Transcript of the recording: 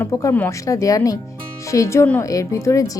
প্রকার মশলা দেওয়া নেই, সেই জন্য এর ভিতরে।